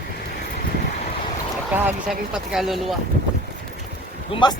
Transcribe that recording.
Nagkahagis-hagis pati kaluluwa. Gumas.